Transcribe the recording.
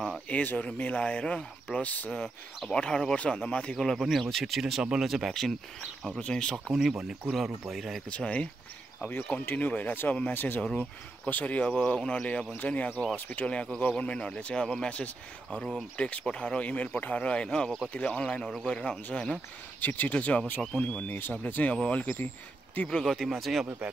एजहरू मिलाएर प्लस अब 18 वर्षभन्दा माथिकोलाई पनि अब छिटछिटो सबैलाई चाहिँ भ्याक्सिनहरू चाहिँ सकाउने भन्ने कुराहरू भइरहेको छ है। अब यो कन्टिन्यू भइरहेको छ। अब म्यासेजहरू कसरी अब उनीहरूले अब हुन्छ नि, यहाँको हस्पिटल, यहाँको गभर्मेन्टहरूले चाहिँ अब म्यासेजहरू टेक्स्ट पठाएर, इमेल पठाएर होइन, अब कतिले अनलाइनहरू गरेर हुन्छ होइन, छिटछिटो चाहिँ अब सकाउने भन्ने हिसाबले चाहिँ अब अलिकति तीव्र गतिमा चाहिँ अब।